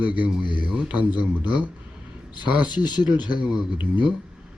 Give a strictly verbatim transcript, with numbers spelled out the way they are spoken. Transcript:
경우에요. 단상보다 사 씨씨를 사용하거든요.